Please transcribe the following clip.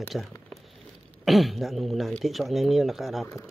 Aja. Nggak nunggu nanti, soalnya ini agak rapet.